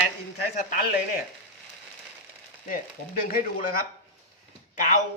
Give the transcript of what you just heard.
In ใช้ stun เลยเนี่ย ผมดึงให้ดูเลยครับ กาว